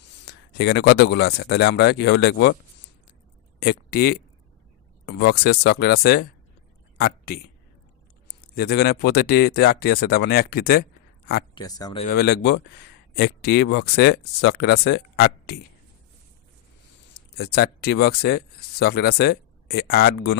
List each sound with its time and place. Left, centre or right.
0.3 s speech: left
3.6 s speech: left
11.5 s speech: centre
12.0 s speech: left
17.2 s speech: left